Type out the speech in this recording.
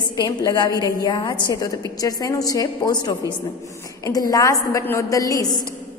Stamp લગાવી રહ્યા છે. તો પિક્ચર શેનું છે? Post ઓફિસનું. And the last but not the least.